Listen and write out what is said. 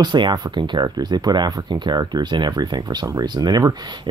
Mostly African characters. They put African characters in everything for some reason. They never.